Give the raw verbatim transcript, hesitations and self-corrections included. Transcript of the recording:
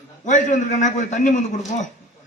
வயசு வந்திருக்கேன்னா கொஞ்சம் தண்ணி வந்து கொடுப்போம்.